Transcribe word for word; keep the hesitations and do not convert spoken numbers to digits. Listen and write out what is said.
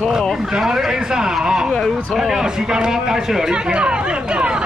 哦，毋知我咧演啥吼？愈来愈粗。有时间我解说予你听。